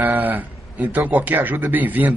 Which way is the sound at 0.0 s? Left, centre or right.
Right.